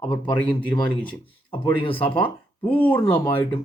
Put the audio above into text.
അവർ പറയും, തീരുമാനിക്കുകയും ചെയ്യും. അപ്പോഴേക്കും സഭ പൂർണ്ണമായിട്ടും.